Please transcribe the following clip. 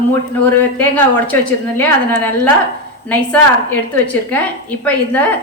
ஒரு தேங்காய் உடச்சி வச்சுருந்தேன் இல்லையா, அதை நான் நல்லா நைஸாக எடுத்து வச்சுருக்கேன். இப்போ இந்த